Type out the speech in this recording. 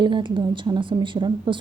घातलं आणि छान असं मिश्रण.